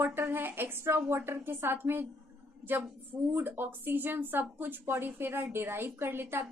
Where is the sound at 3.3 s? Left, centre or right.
Right.